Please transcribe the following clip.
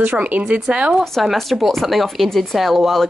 This is from NZ Sale, so I must have bought something off NZ Sale a while